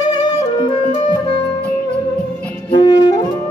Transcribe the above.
(no speech)